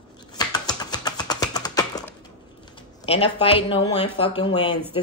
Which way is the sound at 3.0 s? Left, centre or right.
Centre.